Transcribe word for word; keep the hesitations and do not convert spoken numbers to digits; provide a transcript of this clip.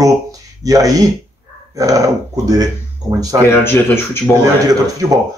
E aí, é, o Coudet, como a gente sabe, ele era diretor de futebol. Ele era diretor de futebol.